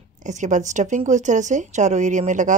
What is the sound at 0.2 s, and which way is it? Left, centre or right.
Speech, right.